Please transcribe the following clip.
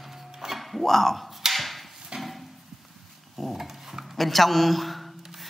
Wow. Bên trong.